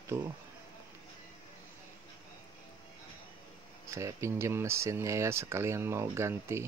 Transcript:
Saya pinjam mesinnya ya, sekalian mau ganti.